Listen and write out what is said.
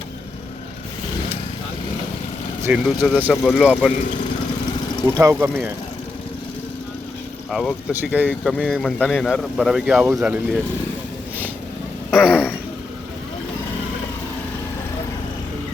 झेंडूचं जसं बोललो आपण, उठाव कमी आहे, आवक तशी काही कमी म्हणता नाही येणार, बऱ्यापैकी आवक झालेली आहे.